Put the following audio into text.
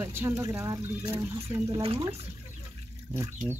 Aprovechando grabar videos haciendo el almuerzo.